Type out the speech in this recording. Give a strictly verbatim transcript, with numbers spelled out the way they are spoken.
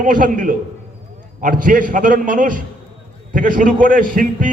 Promotion দিল। আর যে সাধারণ মানুষ থেকে শুরু করে শিল্পী।